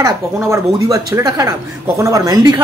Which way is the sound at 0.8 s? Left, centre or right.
Centre.